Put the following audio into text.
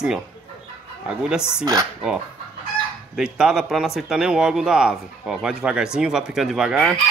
Assim, ó. Agulha assim, ó. Ó. Deitada pra não acertar nenhum órgão da ave. Ó, vai devagarzinho, vai aplicando devagar.